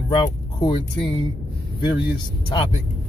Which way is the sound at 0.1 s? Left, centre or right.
Centre.